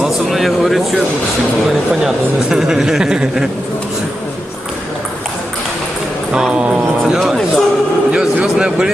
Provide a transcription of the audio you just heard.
Он со мной не говорит, что я буду с ним говорить. Непонятно, не слухаю. У него звездная болезнь.